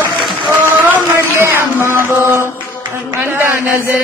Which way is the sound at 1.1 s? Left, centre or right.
Right.